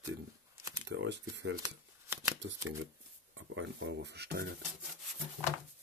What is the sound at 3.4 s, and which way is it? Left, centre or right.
Speech, right.